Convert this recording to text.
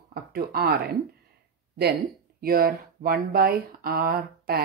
Up to Rn, then your 1 by R.